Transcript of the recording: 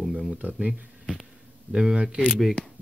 Bemutatni. De mivel két